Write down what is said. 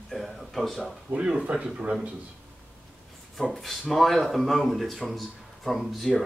Post-op. What are your refractive parameters? For SMILE at the moment, it's from 0.